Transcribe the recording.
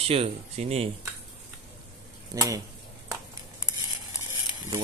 Sini. Ni.